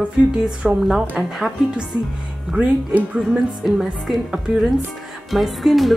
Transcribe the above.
A few days from now and happy to see great improvements in my skin appearance. My skin looks